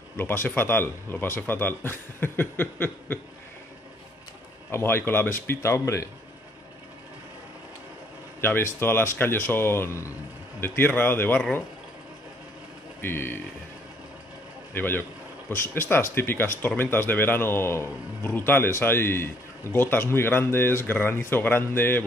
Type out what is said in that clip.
Lo pasé fatal, lo pasé fatal. Vamos ahí con la Vespita, hombre. Ya veis, todas las calles son de tierra, de barro. Y ahí va yo. Pues estas típicas tormentas de verano brutales, hay gotas muy grandes, granizo grande.